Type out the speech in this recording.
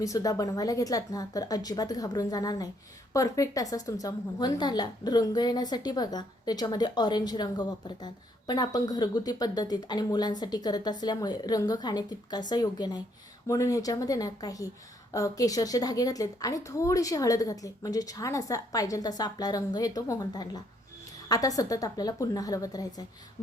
तुम्ही सुद्धा बनवायला घेतलात ना तर अजिबात घाबरून जाणार नाही. परफेक्ट असाच तुमचा मोहनथालला रंग येण्यासाठी बघा त्याच्यामध्ये ऑरेंज रंग वापरतात, पण आपण घरगुती पद्धतीत आणि मुलांसाठी करत असल्यामुळे रंग खाणे तितकासं योग्य नाही, म्हणून ह्याच्यामध्ये ना काही केशरचे धागे घातलेत आणि थोडीशी हळद घातली म्हणजे छान असा पाहिजे तसा आपला रंग येतो मोहनथालला. आता सतत आपल्याला पुन्हा हलवत राहायचं आहे.